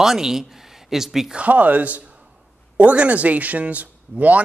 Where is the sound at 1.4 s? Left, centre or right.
Right.